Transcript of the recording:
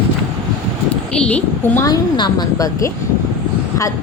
ಇಲ್ಲಿ ಹುಮಾಯೂನ್ ನಾಮದ ಬಗ್ಗೆ.